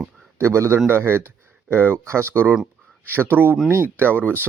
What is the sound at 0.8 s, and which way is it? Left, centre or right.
Speech, right.